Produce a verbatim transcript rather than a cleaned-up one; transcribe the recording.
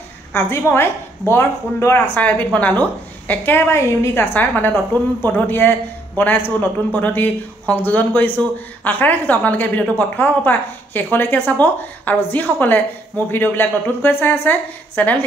আজি মই বৰ সুন্দৰ আচাৰ এবিধ বনালোঁ, একেবাৰে ইউনিক আচাৰ, মানে নতুন পদ্ধতিৰে বনাইছোঁ, নতুন পদ্ধতি সংযোজন কৰিছোঁ। আশা ৰাখিছোঁ আপোনালোকে ভিডিঅ'টো প্ৰথমৰ পৰা শেষলৈকে চাব আৰু যিসকলে মোৰ ভিডিঅ'বিলাক নতুনকৈ চাই আছে, চেনেল।